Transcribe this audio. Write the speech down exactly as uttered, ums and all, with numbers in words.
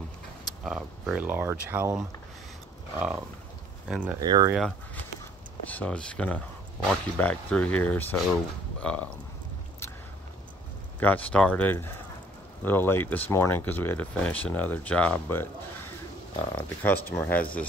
Uh, very large home um, in the area. So I'm just gonna walk you back through here. So um, got started a little late this morning because we had to finish another job, but uh, the customer has this.